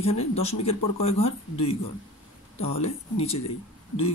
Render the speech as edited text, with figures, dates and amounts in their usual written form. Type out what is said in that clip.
এখানে দশমিকের পর কয় ঘর? 2 ঘর। তাহলে নিচে যাই, 2।